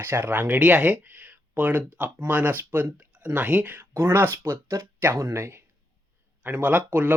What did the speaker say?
भाषा रांगडी आहे, पण अपमानास्पद नाही, घृणास्पद तर त्याहून नाही. आणि मला कोल्हा.